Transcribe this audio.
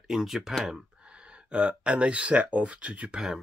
in Japan. And they set off to Japan.